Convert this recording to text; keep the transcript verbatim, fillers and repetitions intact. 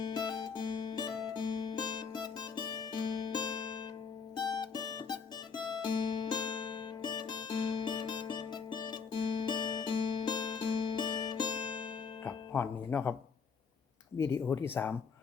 ครับฮอดนี้เนาะครับ วิดีโอที่สาม